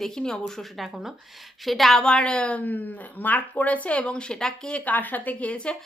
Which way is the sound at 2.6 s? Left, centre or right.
Left.